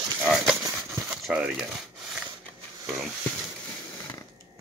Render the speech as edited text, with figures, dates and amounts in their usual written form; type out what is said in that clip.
All right, let's try that again. Boom.